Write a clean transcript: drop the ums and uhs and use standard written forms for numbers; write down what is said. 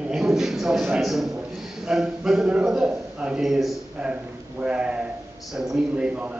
We can talk about at some point. But there are other ideas where, so we live on